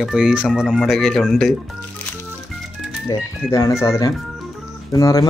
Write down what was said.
അപ്പോൾ ഈ സംഭവം നമ്മുടെ കയ്യിലുണ്ട്. ഇതാണ് സാധനം. ഇതെന്ന് പറയുമ്പോൾ